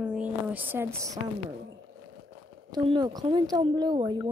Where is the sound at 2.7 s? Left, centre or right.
Centre.